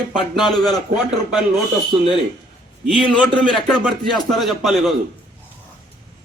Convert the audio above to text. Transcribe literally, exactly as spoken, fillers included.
పద్నాలుగు వేల కోట్ల రూపాయల లోటు వస్తుంది అని. ఈ లోటును మీరు ఎక్కడ భర్తీ చేస్తారో చెప్పాలి ఈరోజు.